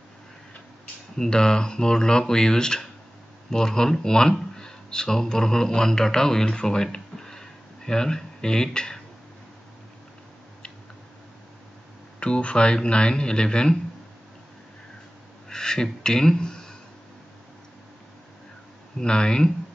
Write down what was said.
The bore log we used borehole 1, so borehole 1 data we will provide here 8 2 5 9 11 15 9.